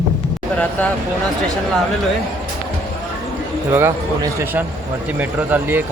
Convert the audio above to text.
तर आता पुणा स्टेशनला आलेलो आहे. हे बघा पुणे स्टेशन, वरती मेट्रो चालली आहे.